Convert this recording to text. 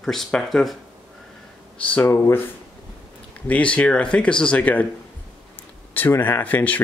Perspective. So with these here, I think this is like a 2.5 inch.